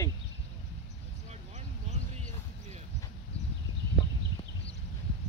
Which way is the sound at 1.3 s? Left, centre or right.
Right.